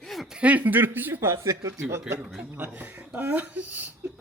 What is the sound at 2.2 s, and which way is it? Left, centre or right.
Speech, centre.